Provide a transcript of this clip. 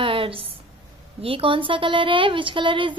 ये कौन सा कलर है? Which colour is